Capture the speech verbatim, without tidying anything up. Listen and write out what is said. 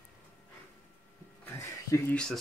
You're useless.